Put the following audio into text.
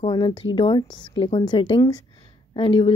Corner three dots, click on settings, and you will